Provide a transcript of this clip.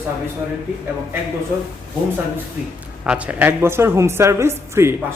Service warranty এবং 1 বছর home service free. আচ্ছা, 1 বছর home service free.